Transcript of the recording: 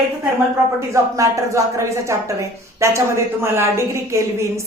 Thermal properties of matter जो 11वीचा chapter आहे, त्याच्यामध्ये तुम्हाला डिग्री केल्विन.